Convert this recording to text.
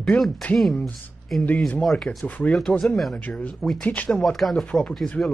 Build teams in these markets of realtors and managers. We teach them what kind of properties we are